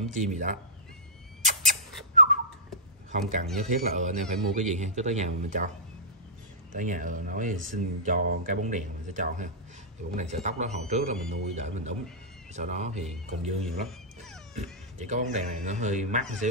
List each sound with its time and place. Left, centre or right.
0.0 s speech: right
1.4 s a sound: right
3.1 s speech: right
6.7 s speech: right
13.7 s cat: centre
14.5 s speech: right